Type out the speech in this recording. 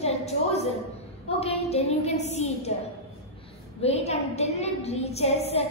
Chosen. Okay, then you can see it. Wait until it reaches.